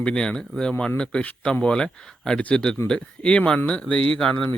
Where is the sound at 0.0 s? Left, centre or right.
Centre.